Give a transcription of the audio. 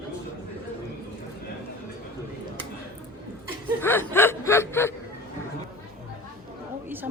이.